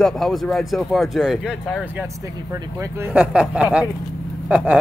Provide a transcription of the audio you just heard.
Up? How was the ride so far, Jerry? Good. Tires got sticky pretty quickly.